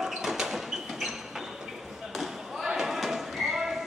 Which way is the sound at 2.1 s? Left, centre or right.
Centre.